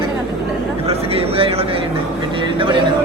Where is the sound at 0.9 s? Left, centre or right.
Centre.